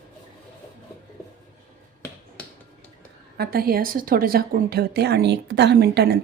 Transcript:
आता हे असंच थोडं झाकून ठेवते आणि एक 10 मिनटानंतर.